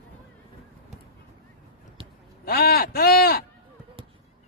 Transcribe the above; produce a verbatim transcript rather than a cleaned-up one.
Та, та!